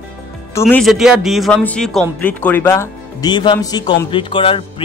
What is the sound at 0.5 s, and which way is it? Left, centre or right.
Speech, centre.